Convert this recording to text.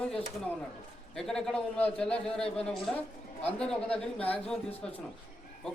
చేసుకున్నాం అన్నట్టు. ఎక్కడెక్కడ ఉన్న చెల్లా చెదరైపోయినా కూడా అందరినీ ఒక దగ్గరికి మ్యాక్సిమం తీసుకొచ్చినాం.